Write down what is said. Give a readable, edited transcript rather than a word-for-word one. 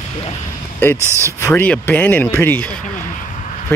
Yeah. It's pretty abandoned and pretty.